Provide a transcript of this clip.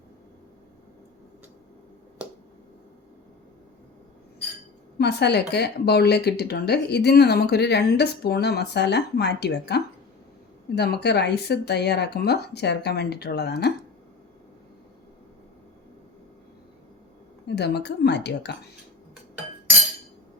മസാലയൊക്കെ ബൗളിലേക്ക് ഇട്ടിട്ടുണ്ട്. ഇതിൽ നിന്ന് നമുക്കൊരു 2 സ്പൂണ് മസാല മാറ്റി വെക്കാം. ഇത് നമുക്ക് റൈസ് തയ്യാറാക്കുമ്പോൾ ചേർക്കാൻ വേണ്ടിയിട്ടുള്ളതാണ്. ഇത് നമുക്ക് മാറ്റി വെക്കാം.